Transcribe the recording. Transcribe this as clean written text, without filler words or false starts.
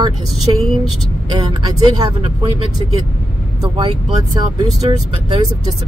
Has changed, and I did have an appointment to get the white blood cell boosters, but those have disappeared.